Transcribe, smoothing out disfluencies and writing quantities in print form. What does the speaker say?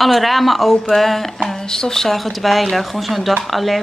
Alle ramen open, stofzuigen, dweilen. Gewoon zo'n dag alleen.